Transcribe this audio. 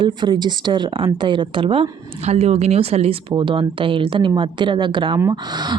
Self register ಅಂತ ಇರುತ್ತಲ್ವ, ಅಲ್ಲಿ ಹೋಗಿ ನೀವು ಸಲ್ಲಿಸ್ಬೋದು ಅಂತ ಹೇಳ್ತಾ, ನಿಮ್ಮ ಹತ್ತಿರದ ಗ್ರಾಮ.